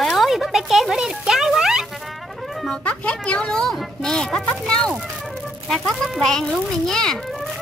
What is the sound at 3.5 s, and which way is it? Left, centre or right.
Speech, centre.